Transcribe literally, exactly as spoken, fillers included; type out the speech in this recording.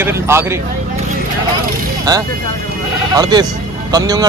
फिर आखिरी हैं अड़तीस, कम नहीं होंगे।